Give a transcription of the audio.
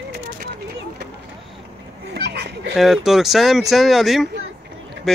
Evet Doruk, sen alayım.